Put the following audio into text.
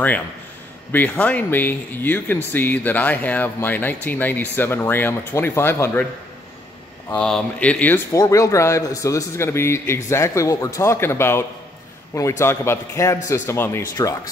Ram. Behind me, you can see that I have my 1997 Ram 2500. It is four-wheel drive, so this is going to be exactly what we're talking about when we talk about the CAD system on these trucks.